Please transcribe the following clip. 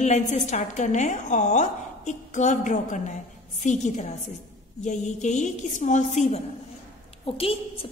Line से start करना है और एक कर्व ड्रॉ करना है सी की तरह से, या ये कहिए कि स्मॉल सी बनाना है। ओके।